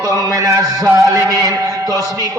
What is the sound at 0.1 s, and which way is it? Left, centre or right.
Mantra, right.